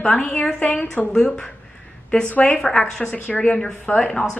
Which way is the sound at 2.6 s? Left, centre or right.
Centre.